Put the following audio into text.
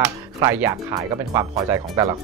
ใครอยากขายก็เป็นความพอใจของแต่ละ